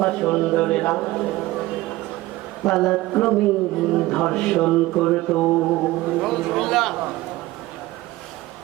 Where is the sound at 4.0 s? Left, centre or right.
Left.